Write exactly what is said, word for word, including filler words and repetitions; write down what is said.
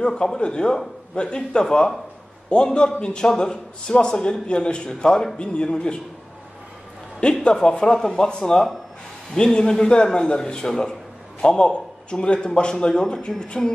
Kabul ediyor ve ilk defa on dört bin çadır Sivas'a gelip yerleşiyor. Tarih bin yirmi bir. İlk defa Fırat'ın batısına bin yirmi birde Ermeniler geçiyorlar. Ama Cumhuriyet'in başında gördük ki bütün